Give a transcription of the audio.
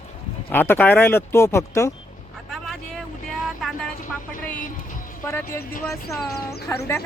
आता काय राहिलं तो फक्त? आता माझे उद्या तांदळाचे पापड राहील, परत एक दिवस खारुड्या.